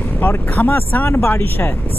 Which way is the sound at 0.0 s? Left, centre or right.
Left.